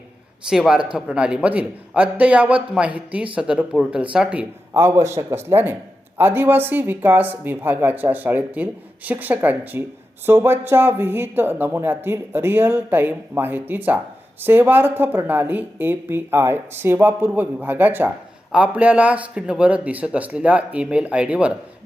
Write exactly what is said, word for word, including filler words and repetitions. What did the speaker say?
सेवार्थ प्रणालीमधील अद्ययावत माहिती सदर पोर्टलसाठी आवश्यक असल्याने आदिवासी विकास विभागाच्या शाळेतील शिक्षकांची सोबतच्या विहित नमुन्यातील रिअल टाईम माहितीचा सेवार्थ प्रणाली A P I सेवापूर्व विभागाच्या आपल्याला स्क्रीनवर दिसत असलेल्या ईमेल I डीवर.